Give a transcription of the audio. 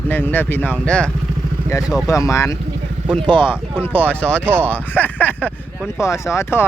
หนึ่งเด้อพี่น้องเด้อ เดี๋ยวโชว์เพื่อหมาน คุณพ่อ สท. คุณพ่อ สท.